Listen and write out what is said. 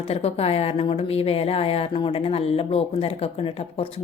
തിരക്കൊക്കെ ആയ കാരണം കൊണ്ടും ഈ വേല ആയ കാരണം കൊണ്ട് തന്നെ നല്ല ബ്ലോക്കും തിരക്കൊക്കെ ഉണ്ട് കേട്ടോ. അപ്പോൾ കുറച്ചും.